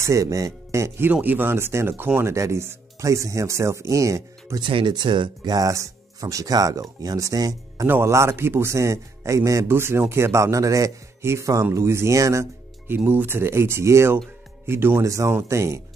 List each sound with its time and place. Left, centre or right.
0.0 s speech: right
1.1 s speech: right
4.6 s speech: right
5.7 s speech: right
7.8 s speech: right
9.7 s speech: right
12.8 s speech: right
15.0 s speech: right